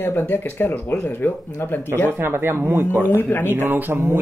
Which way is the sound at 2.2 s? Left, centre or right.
Right.